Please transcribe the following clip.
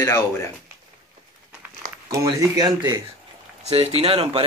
De la obra. Como les dije antes, se destinaron para